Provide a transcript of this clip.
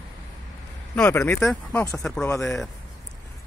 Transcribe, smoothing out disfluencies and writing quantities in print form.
No me permite. Vamos a hacer prueba de.